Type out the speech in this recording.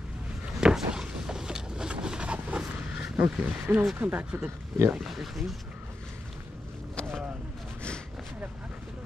Okay. And then we'll come back for the die cutter thing.